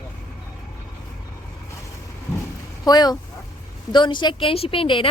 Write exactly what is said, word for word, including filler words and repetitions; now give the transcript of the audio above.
होय हो. दोनशे एक्क्याऐंशी पेंडी आहे ना?